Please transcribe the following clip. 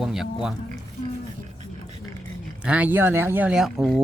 วงอย่ากวง เยี่ยวแล้วเยี่ยวแล้วโอ้